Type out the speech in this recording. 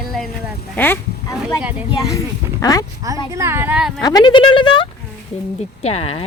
ഏ, അവൻ ഇതിലുള്ളതോ? എന്തിട്ടാ?